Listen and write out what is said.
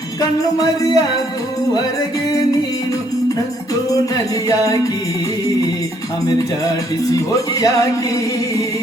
ಕಣ್ಣು ಮರಿಯಾಗುವರೆಗೆ ನೀನು ನಕ್ಕು ನಲಿಯಾಕಿ, ಆಮೇಲೆ ಜಾಡಿಸಿ ಹೋಗಿಯಾಕಿ.